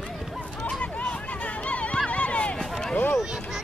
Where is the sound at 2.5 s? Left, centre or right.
Centre.